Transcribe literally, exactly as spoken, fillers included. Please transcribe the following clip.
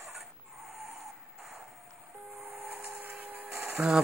Ah,